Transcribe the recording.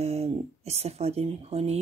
استفاده می‌کنیم.